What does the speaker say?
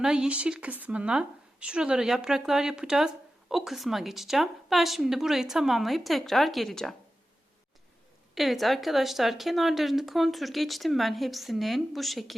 Yeşil kısmına şuralara yapraklar yapacağız. O kısma geçeceğim. Ben şimdi burayı tamamlayıp tekrar geleceğim. Evet arkadaşlar, kenarlarını kontür geçtim ben hepsinin bu şekilde.